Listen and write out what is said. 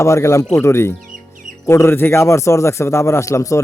আবার গেলাম coterie, coterie থেকে আবার চর জাকসাবাদ, আবার আসলাম চর।